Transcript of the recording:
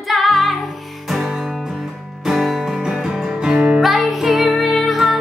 Die. Right here in